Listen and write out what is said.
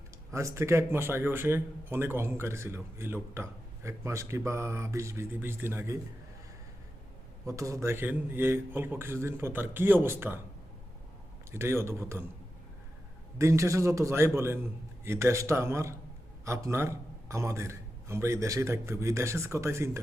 আজ থেকে এক মাস আগেও সে অনেক অহংকারী ছিল এই লোকটা, এক মাস কি বা 20 দিন আগে। অথচ দেখেন এ অল্প কিছুদিন পর তার কি অবস্থা, এটাই অধপতন। দিন শেষে যত যাই বলেন, এই দেশটা আমার, আপনার, আমাদের, আমরা এই দেশেই থাকতে হবে, এই দেশের কথাই চিন্তা।